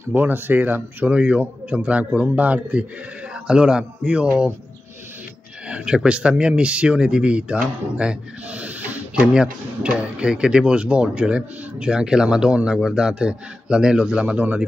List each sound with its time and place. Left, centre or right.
0.0 s a man's voice: right; by 4.3 s centre
5.7 s speech: centre